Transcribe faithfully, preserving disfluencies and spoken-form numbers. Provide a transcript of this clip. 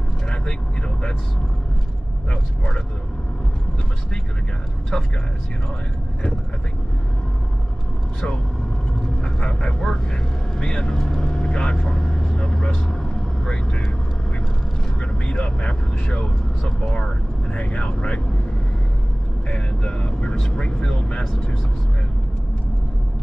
And I think, you know, that's, that was part of the, the mystique of the guys, were tough guys, you know, and, and I think, so I, I worked, and me and the Godfather, who's another wrestler, great dude, we were, we were gonna meet up after the show at some bar and hang out, right? And uh, we were in Springfield, Massachusetts, and